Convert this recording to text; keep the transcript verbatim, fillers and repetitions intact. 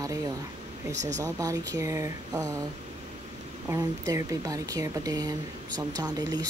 They are. It says all body care, uh, aromatherapy body care, but then sometimes they leave.